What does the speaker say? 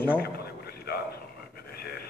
No? Un po' di curiosità, insomma, vedere se